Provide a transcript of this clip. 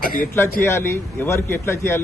అది ఎట్లా చేయాలి, ఎవరికి ఎట్లా చేయాలి.